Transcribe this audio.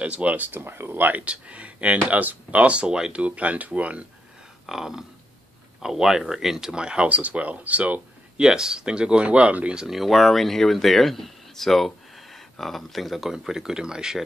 As well as to my light. And as also I do plan to run a wire into my house as well. So yes, things are going well. I'm doing some new wiring here and there. So things are going pretty good in my shed.